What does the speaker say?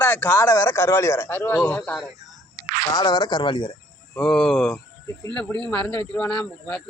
காடை வேற, கருவாலி வேற. கருவாலி காடை. காடை வேற, கருவாலி வேற. ஓ. புல்ல பிடிங்கி மருந்து வச்சிருவானா.